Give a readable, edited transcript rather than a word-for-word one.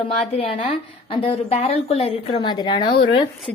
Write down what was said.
மாதிரியான அந்த ஒரு பேரல்குள்ள இருக்கிற மாதிரியான ஒரு.